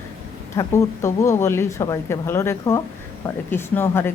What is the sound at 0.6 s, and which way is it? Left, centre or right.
Speech, centre.